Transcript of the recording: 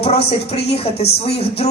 Просить приїхати своїх друзів.